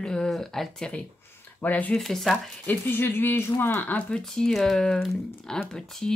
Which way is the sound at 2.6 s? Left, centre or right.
Left.